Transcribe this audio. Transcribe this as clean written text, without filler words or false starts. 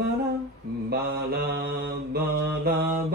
ラバラバラ。